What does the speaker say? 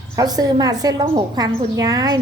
เขาซื้อมาเส้นละ6,000คุณยาย